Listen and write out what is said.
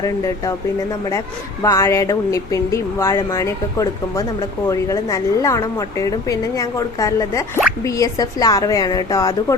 കേട്ടോ. പിന്നെ നമ്മുടെ വാഴയുടെ ഉണ്ണിപ്പിണ്ടിയും വാഴമാണിയൊക്കെ കൊടുക്കുമ്പോൾ നമ്മുടെ കോഴികൾ നല്ലോണം മുട്ടയിടും. പിന്നെ ഞാൻ കൊടുക്കാറുള്ളത് BSF ലാർവയാണ് കേട്ടോ. അത്.